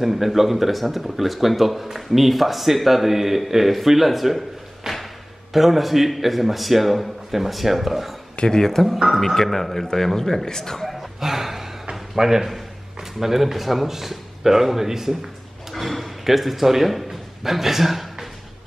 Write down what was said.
En el blog interesante porque les cuento mi faceta de freelancer, pero aún así es demasiado, demasiado trabajo. ¿Qué dieta? Ni qué nada, ahorita ya nos vean esto. Mañana empezamos, pero algo me dice que esta historia va a empezar.